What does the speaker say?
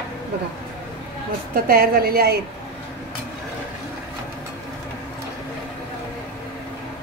बघा मस्त तयार झालेले आहेत.